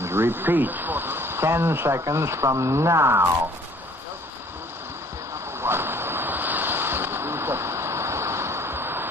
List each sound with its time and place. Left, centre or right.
0.0 s speech: right
5.6 s ocean: right